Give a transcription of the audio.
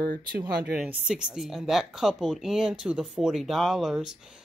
260, and that coupled into the $40.